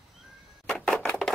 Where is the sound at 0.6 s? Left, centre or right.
Centre.